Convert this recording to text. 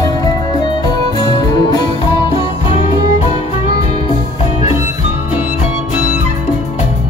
(no speech)